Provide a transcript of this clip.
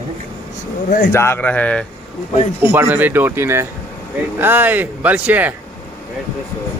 जाग रहे हैं। ऊपर में भी दो तीन है। आए, बलशे।